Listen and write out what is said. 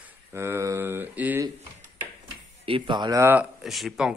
Et par là, j'ai pas